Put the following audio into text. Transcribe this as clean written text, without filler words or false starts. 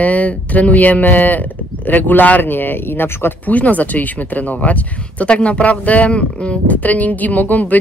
Trenujemy regularnie i na przykład późno zaczęliśmy trenować, to tak naprawdę te treningi mogą być